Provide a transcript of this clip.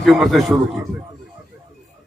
की उम्र से शुरू की थी।